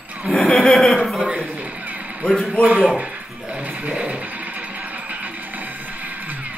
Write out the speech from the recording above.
Fuck that shit. Where'd your boy go? He died. He's dead.